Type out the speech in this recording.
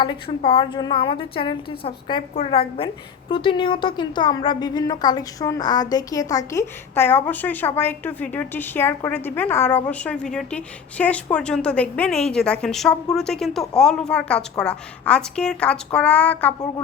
Collection পাওয়ার জন্য আমাদের চ্যানেলটি সাবস্ক্রাইব করে রাখবেন। প্রতিনিয়ত কিন্তু আমরা বিভিন্ন কালেকশন দেখিয়ে থাকি, তাই অবশ্যই সবাই একটু ভিডিওটি শেয়ার করে দিবেন আর অবশ্যই ভিডিওটি শেষ পর্যন্ত দেখবেন। এই যে দেখেন, সবগুলোতে কিন্তু অল ওভার কাজ করা। আজকের কাজ করা কাপড়গুলো।